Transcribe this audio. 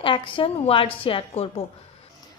Action word share করব।